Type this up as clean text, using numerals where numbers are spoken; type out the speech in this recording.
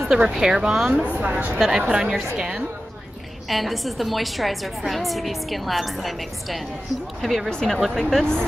The repair balm that I put on your skin. And this is the moisturizer from CV Skinlabs that I mixed in. Have you ever seen it look like this?